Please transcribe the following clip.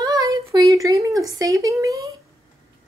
Were you dreaming of saving me?